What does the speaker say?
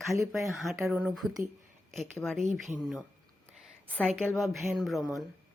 খালি পায়ে হাঁটার অনুভূতি একেবারেই ভিন্ন। সাইকেল বা ভ্যান ভ্রমণ।